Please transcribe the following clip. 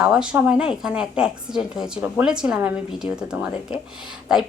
যাওয়ার সময় না এখানে একটা অ্যাক্সিডেন্ট হয়েছিল, বলেছিলাম আমি ভিডিওতে তোমাদেরকে। তাই।